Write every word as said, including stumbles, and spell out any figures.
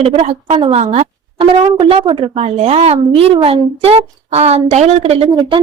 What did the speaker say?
ரெண்டு பேரும் ஹக் பண்ணுவாங்க. நம்ம ரோஹன் குல்லா போட்டிருப்பான் இல்லையா, வீர் வந்து அந்த டைலர் கடையிலேருந்து ரிட்டர்ன்.